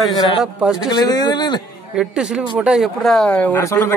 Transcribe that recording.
First 8 slip போட்டால் எப்படா ஒரு?